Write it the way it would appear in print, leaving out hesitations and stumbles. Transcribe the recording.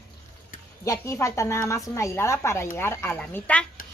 Y aquí falta nada más una hilada para llegar a la mitad.